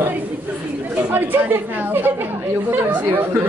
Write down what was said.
あれさ、横取りしてる、横取り。